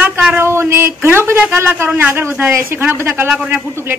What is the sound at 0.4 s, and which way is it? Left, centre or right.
A woman's voice, right.